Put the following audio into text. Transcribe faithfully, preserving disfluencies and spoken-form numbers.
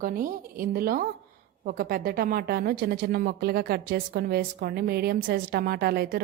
కొని ఇందులో ఒక పెద్ద టమాటాను చిన్న చిన్న ముక్కలుగా కట్ చేసుకొని వేసుకోండి. మీడియం సైజ్ టమాటాలు అయితే.